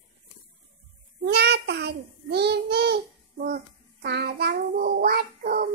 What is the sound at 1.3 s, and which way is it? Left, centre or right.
Child singing, right.